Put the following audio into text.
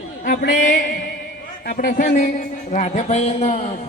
આપણે છે ને રાધેભાઈ.